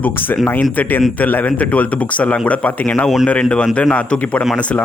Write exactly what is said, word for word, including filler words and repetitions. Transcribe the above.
Books ninth tenth eleventh twelfth books எல்லாம் கூட பார்த்தீங்கன்னா ஒன்று ரெண்டு வந்து நான் தூக்கி போட மனசில்.